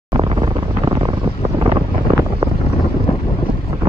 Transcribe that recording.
(no speech)